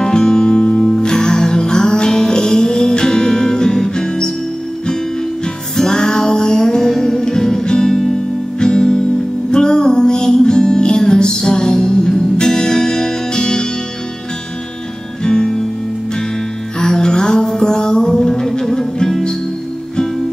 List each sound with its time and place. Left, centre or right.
0.0 s music: centre
0.8 s music: centre
5.8 s music: centre
15.2 s music: centre
16.8 s music: centre